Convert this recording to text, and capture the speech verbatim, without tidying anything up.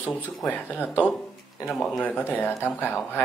Sung sức khỏe rất là tốt, nên là mọi người có thể tham khảo hai.